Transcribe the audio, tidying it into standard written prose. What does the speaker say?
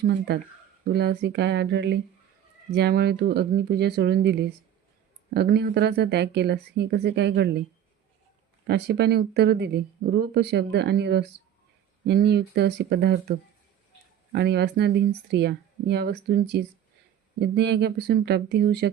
म्हणतात, तुला असे काय आढळले ज्यामुळे तू अग्निपूजा सोडून दिलीस, अग्निहोत्राचा त्याग केलास? हे कसे काय घडले? काश्यपाने उत्तर दिले, रूप, शब्द आणि रस यांनी युक्त असे पदार्थ आणि वासनाधीन स्त्रिया या वस्तूंचीच यज्ञयागापासून प्राप्ती होऊ शकते.